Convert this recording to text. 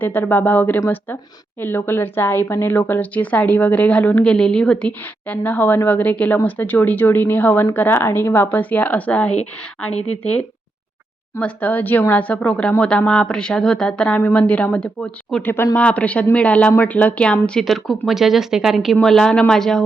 तर बाबा वगैरे मस्त येल्लो कलरचा, आई पण येलो कलरची साडी वगैरे घालून गेलेली होती. त्यांना हवन वगैरे केलं. मस्त जोडी जोडीने हवन करा आणि वापस या असं आहे. आणि तिथे मस्त जेवणाचा प्रोग्राम होता, महाप्रसाद होता. तर आम्ही मंदिरामध्ये कुठे पण महाप्रसाद मिळाला म्हटलं की आमची तर खूप मजाच असते, कारण की मला ना माझ्या.